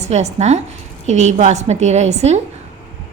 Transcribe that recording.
వేస్తున్నా. ఇది బాస్మతి రైస్.